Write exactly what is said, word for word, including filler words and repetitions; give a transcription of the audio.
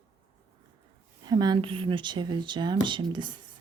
Hemen düzünü çevireceğim şimdi size.